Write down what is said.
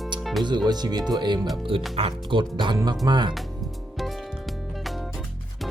รู้สึกว่าชีวิตตัวเองแบบอึดอัดกดดันมากๆ